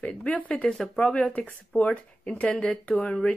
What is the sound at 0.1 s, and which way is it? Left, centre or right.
Speech, centre.